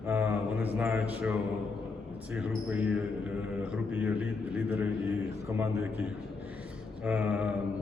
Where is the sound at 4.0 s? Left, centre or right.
Centre.